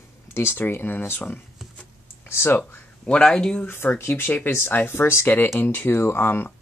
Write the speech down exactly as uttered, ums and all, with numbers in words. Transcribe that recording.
These three, and then this one. So what I do for cube shape is I first get it into um,